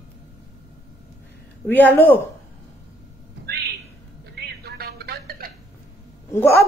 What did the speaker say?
Oui, allô? Oui. Ngo.